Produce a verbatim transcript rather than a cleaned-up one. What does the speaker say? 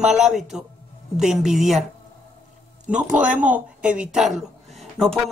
Mal hábito de envidiar. No podemos evitarlo. No podemos.